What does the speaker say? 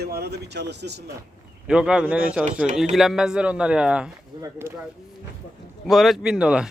Arada bir çalıştırsınlar. Yok abi, nereye çalışıyor? İlgilenmezler onlar ya. Bu araç 1000 dolar.